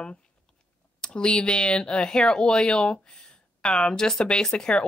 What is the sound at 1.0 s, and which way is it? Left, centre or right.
Speech, centre.